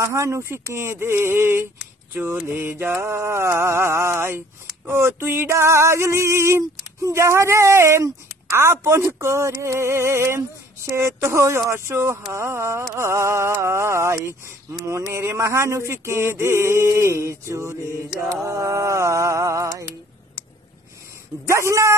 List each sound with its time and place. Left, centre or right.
0.0 s a sound: right
11.0 s speech: right
21.5 s speech: right